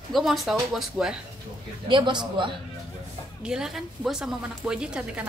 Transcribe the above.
Gue mau tahu bos gue. Dia bos gue. Gila kan, bos sama anak buah aja cantikan.